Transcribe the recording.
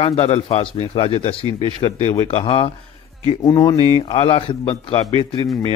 शानदार अल्फाज में खराज तहसीन पेश करते हुए कहा कि उन्होंने आला खिदमत का बेहतरीन।